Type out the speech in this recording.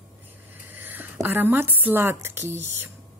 Аромат сладкий.